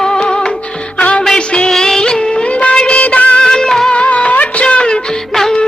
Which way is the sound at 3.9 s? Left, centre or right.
Left.